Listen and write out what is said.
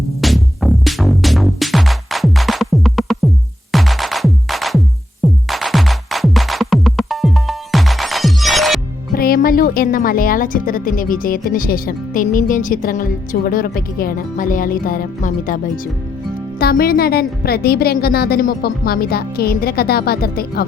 പ്രേമലു എന്ന മലയാള ചിത്രത്തിന്റെ വിജയത്തിന് ശേഷം തെന്നിന്ത്യൻ ചിത്രങ്ങളിൽ ചുവടുറപ്പിക്കുകയാണ് മലയാളി താരം മമിത ബൈജു. തമിഴ് നടൻ പ്രദീപ് രംഗനാഥനുമൊപ്പം മമിത കേന്ദ്ര കഥാപാത്രത്തെ.